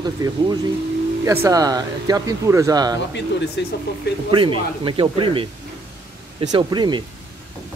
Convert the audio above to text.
Ferrugem. E essa aqui é a pintura já. É uma pintura, esse aí só foi feito o prime. Como é que é o prime? Esse é o prime?